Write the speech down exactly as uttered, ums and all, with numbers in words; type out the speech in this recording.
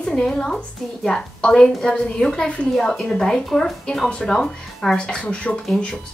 In Nederland. Die, ja, alleen hebben ze een heel klein filiaal in de Bijenkorf in Amsterdam. Maar het is echt zo'n shop-in-shop.